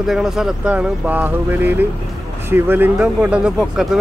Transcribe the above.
സ്ഥലത്താണ് ബാഹുബലിയിൽ ശിവലിംഗം കൊണ്ടുവന്ന് പൊക്കത്ത്.